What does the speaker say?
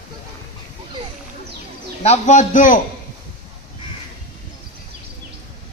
నవ్వద్దు.